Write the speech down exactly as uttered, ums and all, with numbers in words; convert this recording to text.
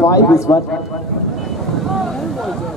Five इस पर।